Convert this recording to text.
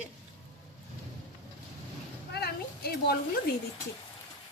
এবার আমি এই বলগুলো দিয়ে দিচ্ছি।